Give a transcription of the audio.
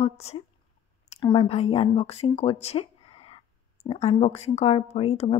হচ্ছে। আমার ভাই আনবক্সিং করছে। আনবক্সিং করার পরেই তোমরা।